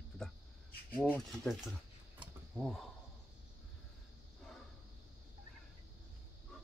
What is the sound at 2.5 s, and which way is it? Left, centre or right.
Speech, centre.